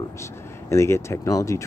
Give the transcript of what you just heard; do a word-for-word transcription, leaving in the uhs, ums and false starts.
And they get technology.